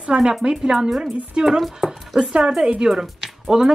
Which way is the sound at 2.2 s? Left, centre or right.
Right.